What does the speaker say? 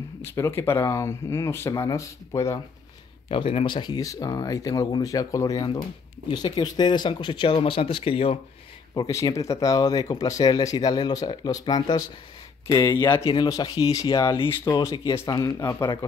Espero que para unas semanas pueda. Ya tenemos ajís, ahí tengo algunos ya coloreando. Yo sé que ustedes han cosechado más antes que yo, porque siempre he tratado de complacerles y darles las plantas que ya tienen los ajís ya listos y que ya están para.